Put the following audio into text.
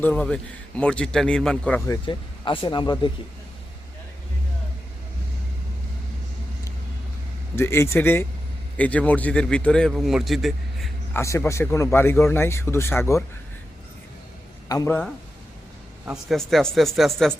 সুন্দরভাবে মসজিদটা নির্মাণ করা হয়েছে। আসেন আমরা দেখি যে এই সাইডে এই যে মসজিদের ভিতরে এবং মসজিদে আশেপাশে কোনো বাড়িঘর নাই, শুধু সাগর। আমরা আস্তে আস্তে আস্তে আস্তে আস্তে আস্তে।